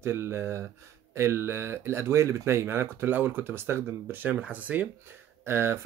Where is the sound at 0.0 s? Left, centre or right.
Right.